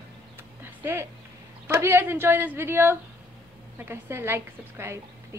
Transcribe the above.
That's it. Hope you guys enjoy this video. Like I said, like, subscribe, please.